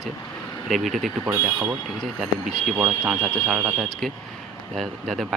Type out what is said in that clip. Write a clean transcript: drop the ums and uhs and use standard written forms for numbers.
এটা ভিডিওতে একটু পরে দেখাবো, ঠিক আছে? যাদের বৃষ্টি পড়ার চান্স আছে সারা রাত আজকে, যাদের।